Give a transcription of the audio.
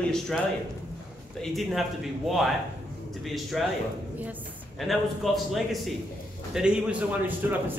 Australian. But he didn't have to be white to be Australian. Yes. And that was Gough's legacy. That he was the one who stood up and said,